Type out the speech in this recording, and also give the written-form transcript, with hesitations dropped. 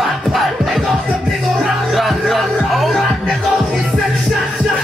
Run, nigga. Run, run, oh. Nigga. We said shot, shot.